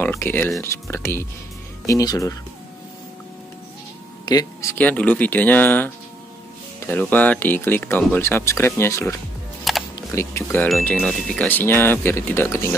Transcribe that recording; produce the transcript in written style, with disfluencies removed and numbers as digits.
GL seperti ini seluruh. Oke, sekian dulu videonya. Jangan lupa diklik tombol subscribe-nya seluruh. Klik juga lonceng notifikasinya biar tidak ketinggalan.